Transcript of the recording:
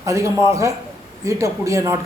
அதிகமாக ஈட்டக்கூடிய நாட்கள்.